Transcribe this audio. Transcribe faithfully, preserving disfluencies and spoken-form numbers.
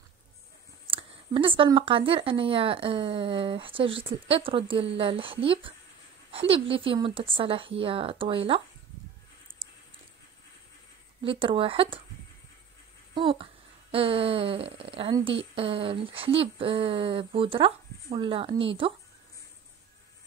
بالنسبة للمقادير، انايا آه، احتاجت الاطرو ديال الحليب، حليب اللي فيه مده صلاحية طويلة، لتر واحد، و آه عندي آه الحليب آه بودره ولا نيدو.